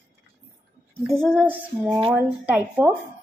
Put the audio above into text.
This is a small type of